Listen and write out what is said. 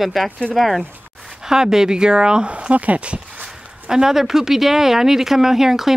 Went back to the barn. Hi, baby girl. Look at another poopy day. I need to come out here and clean.